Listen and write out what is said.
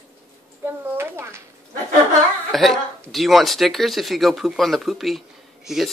Hey, do you want stickers? If you go poop on the poopy, you get.